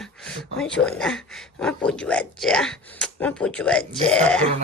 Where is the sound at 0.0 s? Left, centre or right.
Centre.